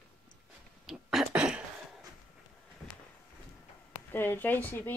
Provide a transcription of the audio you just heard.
The JCB